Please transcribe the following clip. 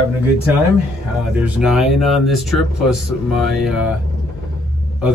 Having a good time. There's 9 on this trip, plus my other.